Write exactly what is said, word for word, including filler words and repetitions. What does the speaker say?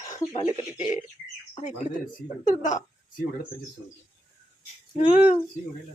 மல்லு கட்டிட்டு அவன் இப்படி வந்து சீ இருந்தா. சீ விடையில பிரிஞ்சிருச்சு. ம். சீ விடையில.